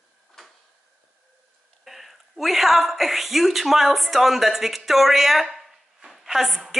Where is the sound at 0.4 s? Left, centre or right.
Centre.